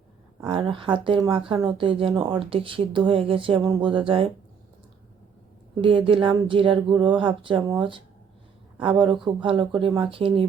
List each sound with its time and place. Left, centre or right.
0.4 s speech: right
5.8 s speech: right